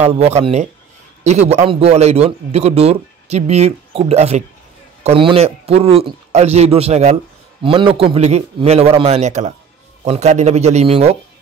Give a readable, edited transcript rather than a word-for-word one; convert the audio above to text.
Boo xam ne équipe bu am doole lay doon di ko dóor ci biir Coupe d'Afrique. Kon mu ne pour Algérie dóor Sénégal mën na compliqué, mais lu war a mën a nekk la. Kon kàddu Nabil Djellit mi ngoog.